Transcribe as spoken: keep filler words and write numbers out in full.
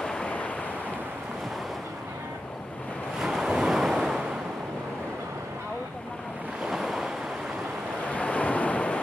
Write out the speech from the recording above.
Au.